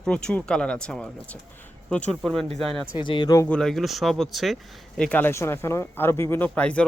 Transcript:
প্রচুর কালার আছে আমার কাছে, প্রচুর পরিমাণ ডিজাইন আছে। এই যে এই রোগুলো, এগুলো সব হচ্ছে এই কালেকশন। এখনও আরও বিভিন্ন প্রাইসের।